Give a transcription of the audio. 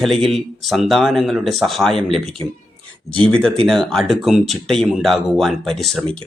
മേഖലയിൽ സന്താനങ്ങളുടെ സഹായം ലഭിക്കും. ജീവിതത്തിന് അടുക്കും ചിട്ടയുമുണ്ടാകുവാൻ പരിശ്രമിക്കും.